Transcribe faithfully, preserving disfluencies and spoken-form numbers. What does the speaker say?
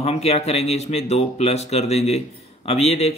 हम क्या करेंगे, इसमें दो प्लस कर देंगे। अब ये देखिए।